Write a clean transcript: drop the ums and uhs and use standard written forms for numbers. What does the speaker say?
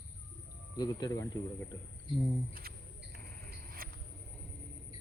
ഇത് കൃത്യമായിട്ട് കാണിച്ചു ഇവിടെ കേട്ടോ.